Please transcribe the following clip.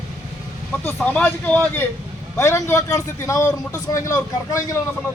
ಮತ್ತು ಸಾಮಾಜಿಕವಾಗಿ ಬಹಿರಂಗವಾಗಿ ಕಾಣಿಸ್ತೈತಿ. ನಾವು ಅವ್ರನ್ನ ಮುಟ್ಟಿಸ್ಕೊಳಂಗಿಲ್ಲ, ಅವ್ರು ಕರ್ಕೊಳಂಗಿಲ್ಲ ನಮ್ಮನ್ನ.